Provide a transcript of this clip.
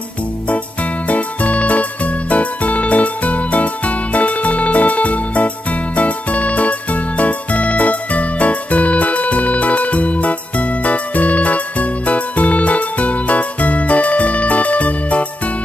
(no speech)